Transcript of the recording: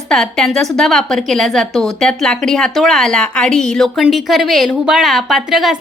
असतात त्यांचा सुद्धा वापर केला जातो. त्यात लाकडी हातोळा आला, आडी, लोखंडी खरवेल, हुबाळा, पात्र.